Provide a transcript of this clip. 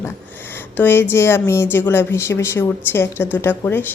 না। তো এই যে আমি যেগুলো ভেসে ভেসে উঠছে একটা দুটা করে।